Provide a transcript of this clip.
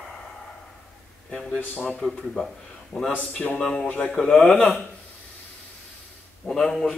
Et on descend un peu plus bas. On inspire, on allonge la colonne. On allonge.